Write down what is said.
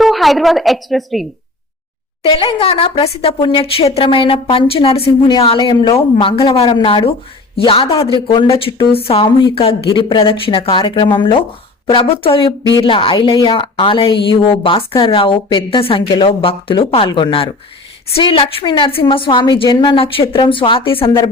Hyderabad Express TV. Telangana ప్రసిద్ధ పుణ్యక్షేత్రమైన పంచనరసింహుని ఆలయంలో మంగళవారం నాడు యాదాద్రి కొండ చుట్టూ సామూహిక గిరి ప్రదక్షిణ కార్యక్రమంలో ప్రభుత్వ విప్ బీర్ల ఐలయ్య, ఆలయ ఈవో భాస్కర్ రావు పెద్ద సంఖ్యలో భక్తులు పాల్గొన్నారు. శ్రీ లక్ష్మీ నరసింహస్వామి జన్మ నక్షత్రం స్వాతి సందర్భంగా.